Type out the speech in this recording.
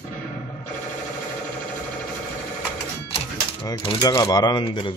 아, 경자가 말하는 대로.